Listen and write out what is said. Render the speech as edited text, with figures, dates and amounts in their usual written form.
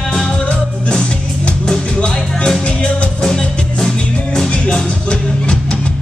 Out of the sea, looking like Ariel from that Disney movie. I was playing.